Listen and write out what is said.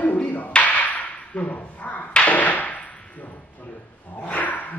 有力的，对吧？啊，对吧？好。